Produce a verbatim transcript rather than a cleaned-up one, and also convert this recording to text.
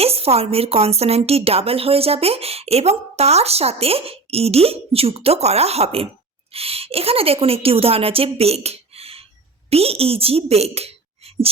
Base ফর্মের কনসোনেন্টটি double হয়ে যাবে এবং তার সাথে ইডি যুক্ত করা হবে। এখানে দেখুন, একটি উদাহরণ আছে, বেগ, বিইজি, বেগ।